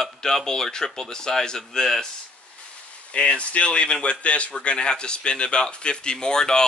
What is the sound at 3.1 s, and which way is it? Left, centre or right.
A man's voice, left.